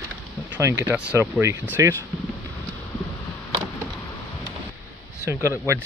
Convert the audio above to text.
I'll try and get that set up where you can see it. So we've got it wedged